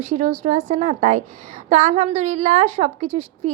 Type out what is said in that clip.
রোস্টও আছে না, তাই তো আলহামদুলিল্লাহ সব কিছু।